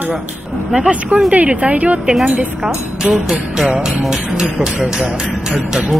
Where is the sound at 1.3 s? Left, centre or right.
Right.